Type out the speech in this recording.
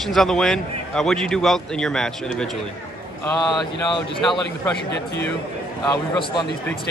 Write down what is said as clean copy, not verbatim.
On the win. What did you do well in your match individually? Just not letting the pressure get to you. We wrestled on these big stages.